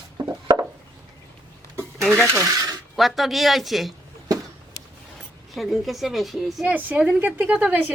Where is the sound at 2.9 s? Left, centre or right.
Centre.